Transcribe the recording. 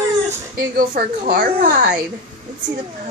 You're gonna go for a car ride and see the